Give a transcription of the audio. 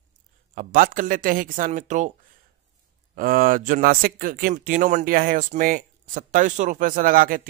अब बात कर लेते हैं किसान मित्रों, जो नासिक की तीनों मंडियां हैं उसमें 2700 रुपये से लगा के।